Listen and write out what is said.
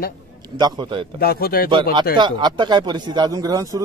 दाखवता येतं. दाखवता येतो, बघता येतो. आता काय परिस्थिती? अजून ग्रहण सुरू?